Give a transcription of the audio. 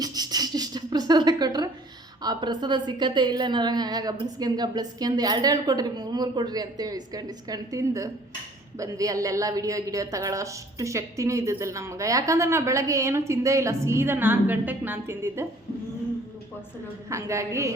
ಇಷ್ಟಿಷ್ಟು ಪ್ರಸಾದ ಕೊಟ್ರೆ ಆ ಪ್ರಸಾದ ಸಿಕ್ಕತ್ತೆ ಇಲ್ಲ ಅನ್ನೋರಂಗೆ ಗಬ್ಳಿಸ್ಕೊಂಡು ಗಬ್ಳಿಸ್ಕೊಂಡು ಎರಡು ಎರಡು ಕೊಡ್ರಿ, ಮೂರು ಮೂರು ಕೊಡ್ರಿ ಅಂತೇಳಿ ಇಸ್ಕೊಂಡು ಇಸ್ಕೊಂಡು ತಿಂದು ಬಂದ್ವಿ. ಅಲ್ಲೆಲ್ಲ ವಿಡಿಯೋ ಗಿಡಿಯೋ ತಗೊಳ್ಳೋ ಅಷ್ಟು ಶಕ್ತಿನೂ ಇದ್ದಿದ್ದಿಲ್ಲ ನಮ್ಗೆ. ಯಾಕಂದ್ರೆ ನಾವು ಬೆಳಗ್ಗೆ ಏನೂ ತಿಂದೇ ಇಲ್ಲ. ಸೀದಾ 4 ಗಂಟೆಗೆ ನಾನು ತಿಂದಿದ್ದೆ. ಹಾಗಾಗಿ.